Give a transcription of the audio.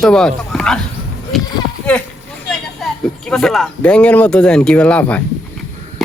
তোমার ব্যাঙের মতো দেন কি লাভ হয়।